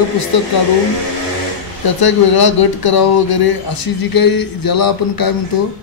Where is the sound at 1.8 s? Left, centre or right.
Left.